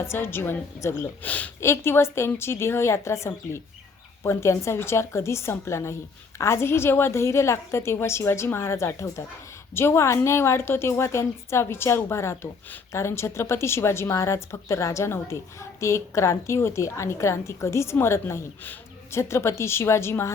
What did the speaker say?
जीवन जगलं. एक दिवस त्यांची देहयात्रा संपली, पण त्यांचा विचार कधीच संपला नाही. आजही जेव्हा धैर्य लागतं तेव्हा शिवाजी महाराज आठवतात. जेव्हा अन्याय वाढतो तेव्हा त्यांचा विचार उभा राहतो. कारण छत्रपती शिवाजी महाराज फक्त राजा नव्हते, ते एक क्रांती होते आणि क्रांती कधीच मरत नाही. छत्रपती शिवाजी महाराज.